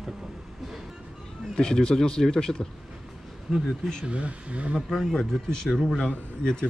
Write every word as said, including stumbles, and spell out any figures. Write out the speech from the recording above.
тысяча девятьсот девяносто девять вообще-то. Ну, две тысячи, да. Она правильно говорит, две тысячи рублей, я тебе.